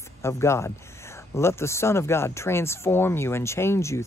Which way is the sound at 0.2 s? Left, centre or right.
Centre.